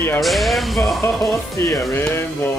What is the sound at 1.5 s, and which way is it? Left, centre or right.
Speech, left.